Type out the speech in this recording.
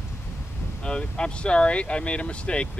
I'm sorry, I made a mistake.